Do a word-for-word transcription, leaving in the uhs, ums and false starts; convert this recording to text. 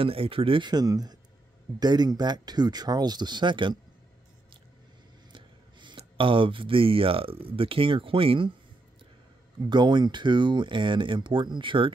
A tradition dating back to Charles the Second of the, uh, the king or queen going to an important church.